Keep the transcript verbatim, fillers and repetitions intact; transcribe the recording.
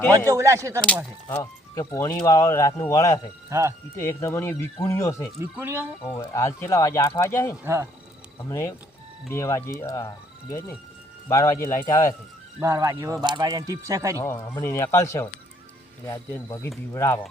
વચ્ચે ઓલા ખેતરમાં છે. હા, કે પોણી વાળો રાતનું વળે છે. હા. એ તો એક નંબરની બીકુણીઓ છે. બીકુણીઓ છે? ઓવે, હાલ કેટલા વાગે? આઠ વાગ્યા છે ને? હા. અમને બે વાગે, આ, બે નહીં, બાર વાગે લાઈટ આવે છે. બાર વાગે હવે બાર વાગ્યાની ટીપ છે ખરી. હા, હમણાં નીકળશે હવે. એટલે આજે એને બગી બીવડાવો.